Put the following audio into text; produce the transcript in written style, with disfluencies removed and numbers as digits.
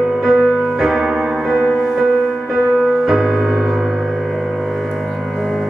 (no speech)